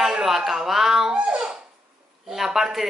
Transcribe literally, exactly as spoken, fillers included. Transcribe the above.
Lo acabado, la parte de